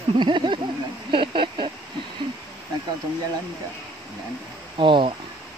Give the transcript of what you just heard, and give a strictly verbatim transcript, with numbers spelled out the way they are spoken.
Nangka tong jalan ka. Oh.